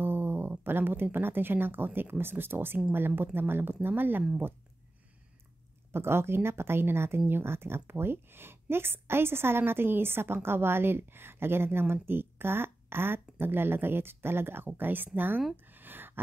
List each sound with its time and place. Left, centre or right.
0.0 s speech: right
5.9 s speech: right
15.5 s a sound: right